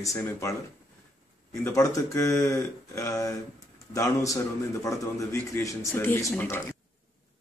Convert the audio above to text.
இசையமைப்பாளர். இந்த படத்துக்கு தானு சார் வந்து இந்த படத்தை வந்து வி கிரியேஷன்ஸ்ல ரிலீஸ் பண்றாங்க.